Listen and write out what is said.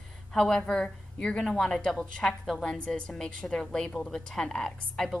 However, you're going to want to double check the lenses to make sure they're labeled with 10x. I believe.